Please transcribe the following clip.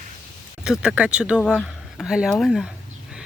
Тут така чудова галявина.